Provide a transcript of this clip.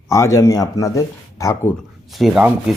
আজ আমি আপনাদের ঠাকুর শ্রী রামকৃষ্ণ।